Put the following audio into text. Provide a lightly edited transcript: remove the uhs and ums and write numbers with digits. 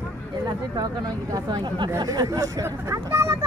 எல்லாத்தையும் டோக்கன் வாங்கி காசு வாங்கிக்கோங்க.